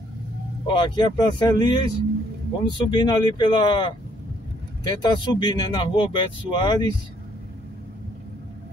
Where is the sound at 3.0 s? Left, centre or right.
Centre.